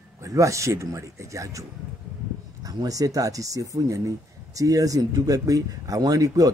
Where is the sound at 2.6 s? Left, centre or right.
Right.